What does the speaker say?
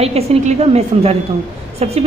कैसे निकलेगा मैं समझा देता हूँ। सबसे।